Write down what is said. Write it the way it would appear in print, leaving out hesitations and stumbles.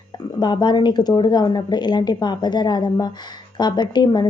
బాబాను నీకు తోడుగా ఉన్నప్పుడు ఎలాంటి ఆపద రాదమ్మా. కాబట్టి మన.